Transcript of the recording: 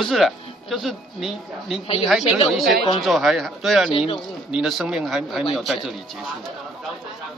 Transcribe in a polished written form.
不是的，就是你还可有一些工作还对啊，你的生命还没有在这里结束。